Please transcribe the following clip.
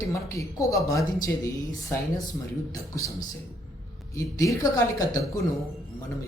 మనకి ఎక్కువగా బాధించేది సైనస్ మరియు దగ్గు సమస్యలు. ఈ దీర్ఘకాలిక దగ్గును మనం